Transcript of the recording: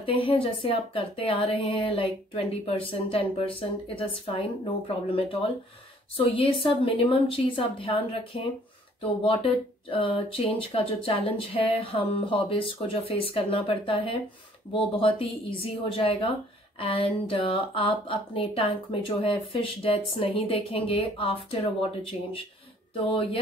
हैं जैसे आप करते आ रहे हैं, like 20%, 10%, it is fine, no problem at all. So ये सब मिनिमम चीज आप ध्यान रखें तो वाटर चेंज का जो चैलेंज है हम हॉबीज को जो फेस करना पड़ता है वो बहुत ही इजी हो जाएगा। एंड आप अपने टैंक में जो है फिश डेथ्स नहीं देखेंगे after a water change. तो।